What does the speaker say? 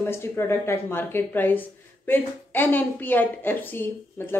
Domestic product at market price, फिर NNP eight FC मतलब।